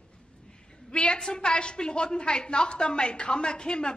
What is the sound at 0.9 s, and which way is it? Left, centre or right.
Speech, left.